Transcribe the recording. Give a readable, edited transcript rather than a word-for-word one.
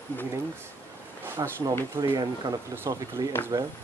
meanings, astronomically and kind of philosophically as well.